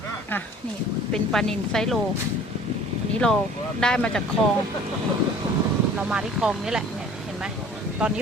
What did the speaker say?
อ่ะ นี่เป็นปลานิลไซส์โล วันนี้เราได้มาจากคลอง เรามาที่คลองนี่แหละเนี่ยเห็นไหมตอนนี้